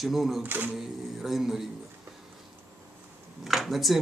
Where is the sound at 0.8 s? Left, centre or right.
Centre.